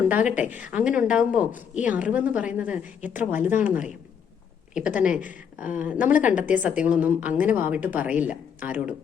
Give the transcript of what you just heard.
ഉണ്ടാകട്ടെ. അങ്ങനെ ഉണ്ടാകുമ്പോൾ ഈ അറിവെന്ന് പറയുന്നത് എത്ര വലുതാണെന്നറിയാം. ഇപ്പം തന്നെ നമ്മൾ കണ്ടെത്തിയ സത്യങ്ങളൊന്നും അങ്ങനെ വാവിട്ട് പറയില്ല ആരോടും.